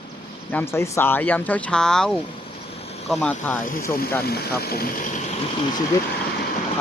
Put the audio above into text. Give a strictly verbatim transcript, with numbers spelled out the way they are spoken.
ยามสายๆยามเช้าๆ ก็มาถ่ายให้ชมกันนะครับผมวิถีชีวิต